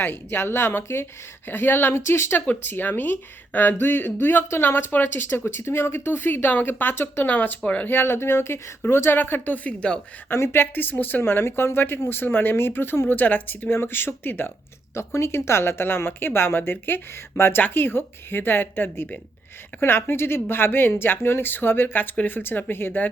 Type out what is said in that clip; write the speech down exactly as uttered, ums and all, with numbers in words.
যে আল্লাহ আমাকে, হে আল্লাহ, আমি চেষ্টা করছি, আমি দুই দুই অক্ত নামাজ পড়ার চেষ্টা করছি, তুমি আমাকে তৌফিক দাও আমাকে পাঁচ অক্ত নামাজ পড়ার। হে আল্লাহ, তুমি আমাকে রোজা রাখার তৌফিক দাও, আমি প্র্যাকটিস মুসলমান, আমি কনভার্টেড মুসলমান, আমি প্রথম রোজা রাখছি, তুমি আমাকে শক্তি দাও। তখনই কিন্তু আল্লাহ তাআলা আমাকে বা আমাদেরকে বা যাকেই হোক হেদায়েতটা দিবেন। এখন আপনি যদি ভাবেন যে আপনি অনেক সোয়াবের কাজ করে ফেলছেন, আপনি হেদায়েত।